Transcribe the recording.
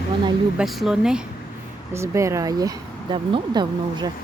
Вона любить слони, збирає. Давно-давно вже.